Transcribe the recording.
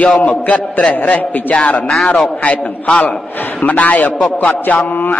យកមកគិតត្រេះរិះពិចារណារកហេតុនិងផល។ ម្ដាយឪពុកគាត់ចង់